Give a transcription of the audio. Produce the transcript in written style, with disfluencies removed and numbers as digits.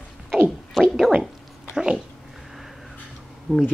Hey, what are you doing? Hi.